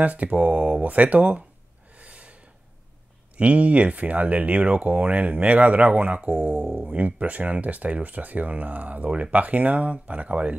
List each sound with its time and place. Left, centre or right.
0.0 s speech: right
2.0 s gasp: right
3.3 s speech: right